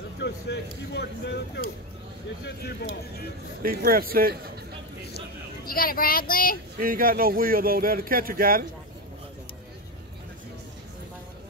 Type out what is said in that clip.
Let's go, Six. Keep working there. Let's go. Get your two ball. Deep breath, Six. You got it, Bradley? He ain't got no wheel, though. There, the catcher got it.